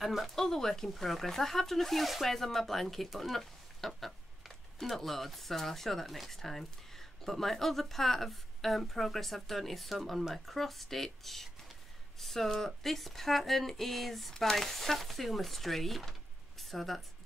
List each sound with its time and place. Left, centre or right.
0.0 s speech: centre
0.4 s speech: centre